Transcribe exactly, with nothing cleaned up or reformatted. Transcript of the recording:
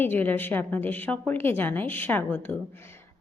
জুয়েলার্সে আপনাদের সকলকে জানাই স্বাগত।